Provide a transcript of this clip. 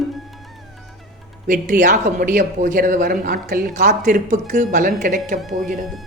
வெற்றியாக முடியப் போகிறது. வரும் நாட்களில் காத்திருப்புக்கு பலன் கிடைக்கப் போகிறது.